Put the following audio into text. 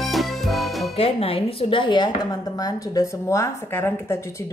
Oke, nah ini sudah ya teman-teman, sudah semua. Sekarang kita cuci.